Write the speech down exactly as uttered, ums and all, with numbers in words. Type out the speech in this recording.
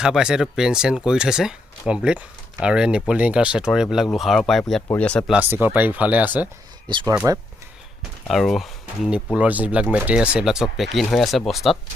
দেখা পাইছে, এইটো পেইণ্ট চেইণ্ট কৰি থৈছে কমপ্লিট। আৰু এই নিপল ড্ৰিংকাৰ ছেটৰ এইবিলাক লোহাৰৰ পাইপ ইয়াত পৰি আছে, প্লাষ্টিকৰ পাইপ ইফালে আছে, স্কোৱাৰ পাইপ। আৰু নিপুলৰ যিবিলাক মেটেৰিয়েল আছে, এইবিলাক চব পেকিং হৈ আছে বস্তাত।